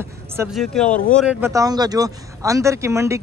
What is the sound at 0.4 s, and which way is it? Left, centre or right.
Speech, centre.